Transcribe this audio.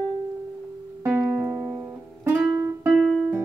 (no speech)